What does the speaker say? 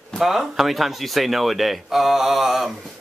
Huh? How many times do you say no a day?